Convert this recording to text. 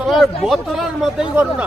বতলার মধ্যেই ঘটনা।